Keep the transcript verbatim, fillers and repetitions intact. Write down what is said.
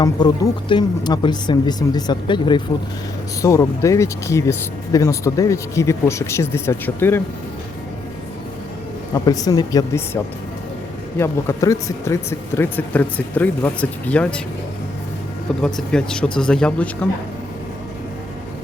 Продукти, апельсин вісімдесят п'ять, грейпфрут сорок дев'ять, ківі дев'яносто дев'ять, ківі кошик шістдесят чотири, апельсини п'ятдесят. Яблука тридцять, тридцять, тридцять, тридцять три, двадцять п'ять. По двадцять п'ять, що це за яблучка?